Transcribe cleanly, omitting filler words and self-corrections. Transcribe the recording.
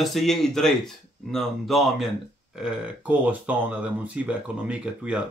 Nëse je i drejtë në ndamjen e kohës tënde dhe mundësive ekonomike tuaja.